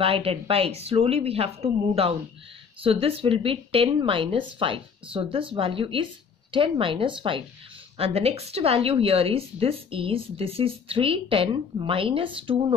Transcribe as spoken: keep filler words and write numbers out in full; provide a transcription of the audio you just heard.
Divided by, slowly we have to move down. So this will be ten minus five. So this value is ten minus five. And the next value here is, this is, this is three ten minus two.